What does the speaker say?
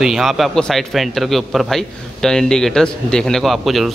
तो यहाँ पे आपको साइड फेंडर के ऊपर भाई टर्न इंडिकेटर्स देखने को आपको जरूर।